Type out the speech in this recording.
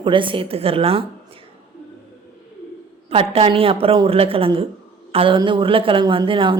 கூட சேர்த்துக்கிறலாம். பட்டாணி அப்புறம் உருளைக்கிழங்கு, அதை வந்து உருளைக்கிழங்கு வந்து நான்.